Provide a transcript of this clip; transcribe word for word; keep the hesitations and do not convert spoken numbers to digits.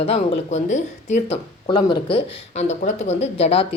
தான் உங்களுக்கு வந்து தீர்த்தம் குளம் இருக்குது. அந்த குளத்துக்கு வந்து ஜடா.